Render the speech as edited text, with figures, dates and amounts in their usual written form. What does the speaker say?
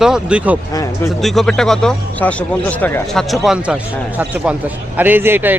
তো দুই খোপ। হ্যাঁ, দুই খোপ। দুই খোপেরটা কত? 750 টাকা। 750। হ্যাঁ। 750। আর এই যে এটা।